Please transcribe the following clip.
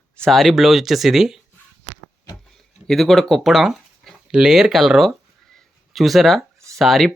Sari blouse వచ్చేసి ఇది. ఇది కూడా కుప్పడం లేయర్ కలరు చూసారా శారీ.